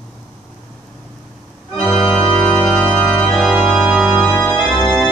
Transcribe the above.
(no speech)